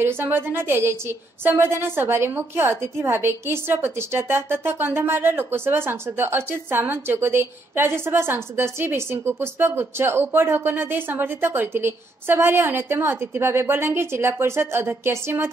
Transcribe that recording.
ସମ୍ବର୍ଦ୍ଧନା ଦିଆଯାଇଛି। ସମ୍ବର୍ଦ୍ଧନା ସଭାରେ ମୁଖ୍ୟ ଅତିଥି ଭାବେ କିସ୍ର ପ୍ରତିଷ୍ଠାତା ତଥା କନ୍ଧମାଳର ଲୋକସଭା ସାଂସଦ ଅଚ୍ୟୁତ ସାମନ୍ତ ଯୋଗଦେଇ ରାଜ୍ୟସଭା ସାଂସଦ ଶ୍ରୀ ବିଶିଙ୍କୁ ପୁଷ୍ପଗୁଚ୍ଛ ଓ ଉପଢୌକନ ଦେଇ ସମ୍ବର୍ଦ୍ଧିତ କରିଥିଲେ। ସଭାରେ ଅନ୍ୟତମ ଅତିଥି ଭାବେ ବଲାଙ୍ଗୀର ଜିଲ୍ଲା ପରିଷଦ ଅଧ୍ୟକ୍ଷ ଶ୍ରୀମତୀ।